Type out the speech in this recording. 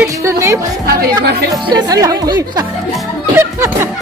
Happy birthday. Siya na lang isa.